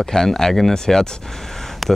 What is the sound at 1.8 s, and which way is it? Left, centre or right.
Speech, centre.